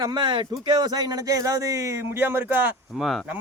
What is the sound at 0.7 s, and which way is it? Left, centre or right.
Speech, right.